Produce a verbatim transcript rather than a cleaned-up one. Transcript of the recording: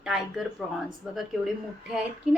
Tiger prawns बघा केवढे मोठे आहेत की.